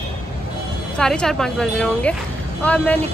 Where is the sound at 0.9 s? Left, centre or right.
Centre.